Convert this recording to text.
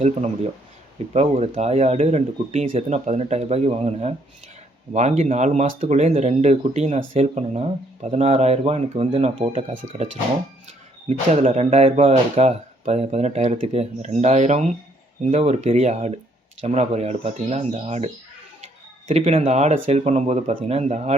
Sale பண்ண முடியும். இப்போ ஒரு தாயாடு 2 குட்டியும் சேர்த்து நான் 18,000 ரூபாய்க்கு வாங்கினேன். வாங்கி 4 மாதத்துக்குள்ளேயே இந்த 2 குட்டியும் நான் சேல் பண்ணேன்னா 16,000 ரூபாய் எனக்கு வந்து நான் போட்ட காசு கிடச்சிரும். மிச்சம் அதில் 2,000 ரூபாய் இருக்கா 18,000த்துக்கு. அந்த 2,000 இந்த ஒரு பெரிய ஆடு, ஜமுனாபாரி ஆடு பார்த்தீங்களா, அந்த ஆடு. திருப்பி நான் அந்த ஆடை சேல் பண்ணும்போது பார்த்தீங்கன்னா இந்த ஆடு.